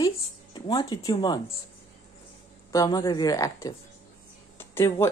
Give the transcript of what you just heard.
Least 1 to 2 months. But I'm not gonna be very active.